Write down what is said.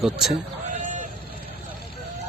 করছে।